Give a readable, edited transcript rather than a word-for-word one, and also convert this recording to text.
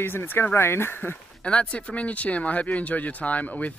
And it's gonna rain. And that's it from Inhotim. I hope you enjoyed your time with